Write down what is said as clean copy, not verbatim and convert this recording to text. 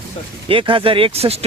1061.